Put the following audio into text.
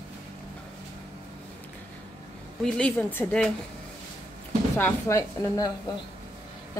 We leaving today. So our flight in another.